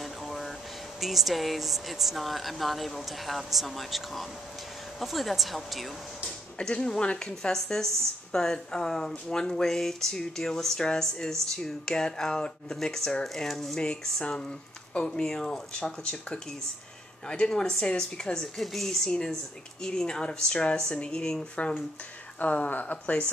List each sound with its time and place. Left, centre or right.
0.0 s air conditioning: centre
1.0 s speech: centre
6.6 s a woman's voice: centre
13.7 s a woman's voice: centre
22.4 s a woman's voice: left